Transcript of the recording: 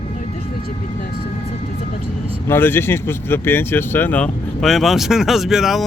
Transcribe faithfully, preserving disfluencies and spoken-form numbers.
No i też wyjdzie piętnaście, no co ty, zobacz, ile się No ale dziesięć plus to pięć jeszcze, no. Powiem wam, że nazbierało.